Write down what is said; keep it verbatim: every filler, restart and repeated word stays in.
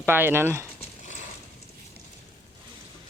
ไปนั้น.